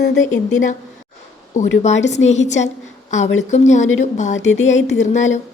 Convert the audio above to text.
എന്തിനാ? ഒരുപാട് സ്നേഹിച്ചാൽ അവൾക്കും ഞാനൊരു ബാധ്യതയായി തീർന്നാലോ?